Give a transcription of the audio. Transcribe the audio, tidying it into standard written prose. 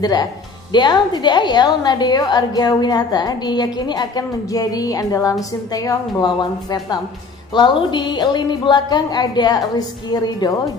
Cedera. Dan tidak ayal, Nadeo Argawinata diyakini akan menjadi andalan Shin Tae-yong melawan Vietnam. Lalu di lini belakang ada Rizky Ridho,